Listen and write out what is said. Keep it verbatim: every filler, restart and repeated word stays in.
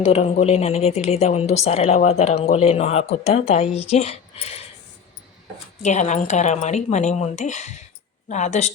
ರಂಗೋಲಿ ನನಗೆ ತಿಳಿದ ಒಂದು ಸರಳವಾದ ರಂಗೋಲಿಯನ್ನು ಹಾಕುತ್ತಾ ತಾಯಿಗೆ ಗೆ ಅಲಂಕಾರ ಮಾಡಿ ಮನೆ ಮುಂದೆ ಆದಷ್ಟು.